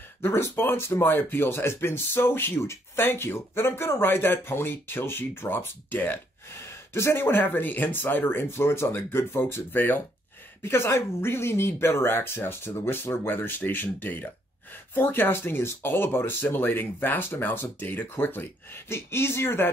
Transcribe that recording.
The response to my appeals has been so huge, thank you, that I'm going to ride that pony till she drops dead. Does anyone have any insider influence on the good folks at Vail? Because I really need better access to the Whistler Weather Station data. Forecasting is all about assimilating vast amounts of data quickly. The easier that